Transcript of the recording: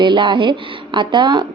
आहे. आता.